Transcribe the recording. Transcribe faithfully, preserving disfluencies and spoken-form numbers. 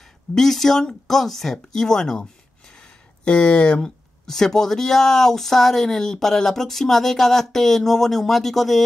Vision Concept. Y bueno, eh, se podría usar en el, para la próxima década este nuevo neumático de